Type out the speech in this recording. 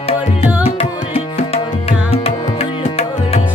করলো ভুল, কন্যা ভুল করিস।